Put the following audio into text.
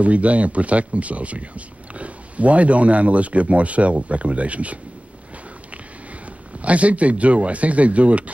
Every day and protect themselves against. Why don't analysts give more sell recommendations? I think they do. I think they do it.